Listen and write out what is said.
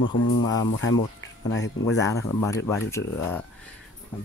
10121. Con này thì cũng có giá là 3 triệu, 3 triệu rưỡi.